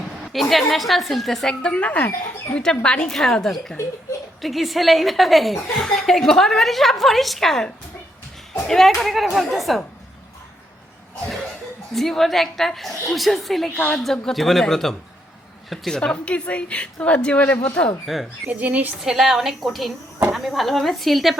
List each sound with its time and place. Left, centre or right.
0.4 s a woman's voice: centre
1.7 s a woman's voice: left; by 9.8 s centre
11.9 s a woman's voice: centre
16.0 s a woman's voice: centre
18.0 s a woman's voice: centre
18.4 s a woman's voice: right
19.0 s a woman's voice: centre